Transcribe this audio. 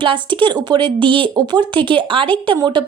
প্লাস্টিকের উপরে দিয়ে উপর থেকে আরেকটা মোটা।